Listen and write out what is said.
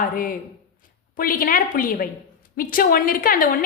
6. புள்ளிக்கு நேரம் புள்ளியை வை. மிச்சம் 1 இருக்குது, அந்த 1.